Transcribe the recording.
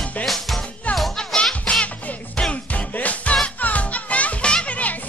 Miss. No, I'm not having it. Excuse me, miss. Uh-uh, I'm not having it.